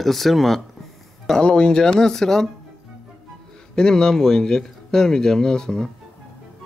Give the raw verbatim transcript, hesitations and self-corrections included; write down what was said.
Isırma. Al oyuncağını ısır al. Benim lan bu oyuncak. Vermeyeceğim lan sana.